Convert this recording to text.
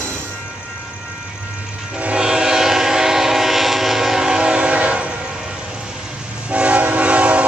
(no speech)